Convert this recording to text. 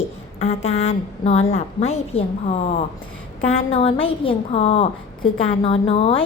อาการนอนหลับไม่เพียงพอ การนอนไม่เพียงพอ คือการนอนน้อย